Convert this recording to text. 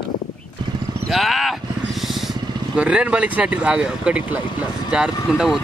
గొర్రెను బలిచ్చినట్టు ఆగే ఒక్కటి ఇట్లా ఇట్లా జారుకుంటా పోతుంది.